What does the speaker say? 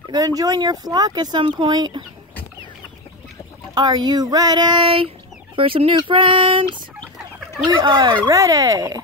They're going to join your flock at some point. Are you ready for some new friends? We are ready.